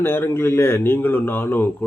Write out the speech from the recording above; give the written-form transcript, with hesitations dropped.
நேரங்களிலே நீங்களும் நானும்.